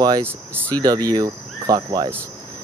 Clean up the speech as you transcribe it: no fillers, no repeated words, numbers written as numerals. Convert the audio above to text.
CW, clockwise.